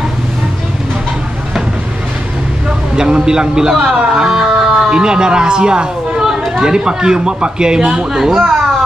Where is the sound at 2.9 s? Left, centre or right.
Centre.